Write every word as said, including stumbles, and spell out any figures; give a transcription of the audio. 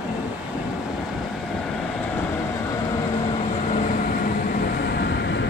(no speech)